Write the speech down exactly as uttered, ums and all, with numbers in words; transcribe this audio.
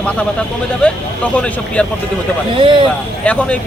মাথা ব্যথা কমে যাবে, তখন এইসব পিয়ার পদ্ধতি হতে পারে। এখন এই।